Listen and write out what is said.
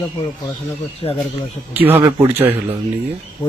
পড়াশোনা করছে, 11 ক্লাসে পড়ছে। কিভাবে পরিচয় হলো এমনি?